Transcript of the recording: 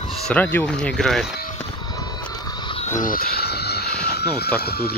С радио у меня играет. Вот. Ну, вот так вот выглядит.